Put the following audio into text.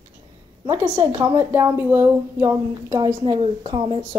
Like I said, comment down below. Y'all guys never comment, so.